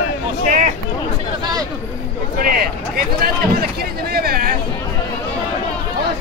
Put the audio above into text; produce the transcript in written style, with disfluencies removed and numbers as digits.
押して。ゆっくり。ケツだってまだ切れてねえべ。